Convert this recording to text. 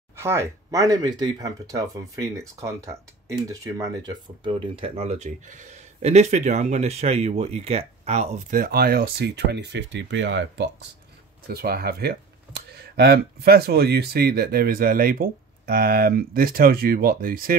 Hi, my name is Deepan Patel from Phoenix Contact, Industry Manager for Building Technology. In this video, I'm going to show you what you get out of the ILC 2050 BI box. That's what I have here. First of all, you see that there is a label. This tells you what the